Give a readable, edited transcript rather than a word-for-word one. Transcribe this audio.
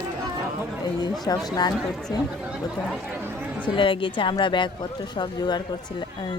এই যে সব স্নান করছে। প্রথম ছেলেরা গিয়েছে, আমরা ব্যাগপত্র সব জোগাড় করছিলাম।